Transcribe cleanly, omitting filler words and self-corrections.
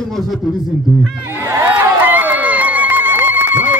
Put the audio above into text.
Also to listen to it. Why?